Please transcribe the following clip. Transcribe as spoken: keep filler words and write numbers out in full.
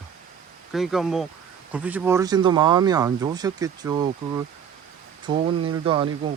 그러니까 뭐 굴피집 어르신도 마음이 안 좋으셨겠죠. 그 좋은 일도 아니고.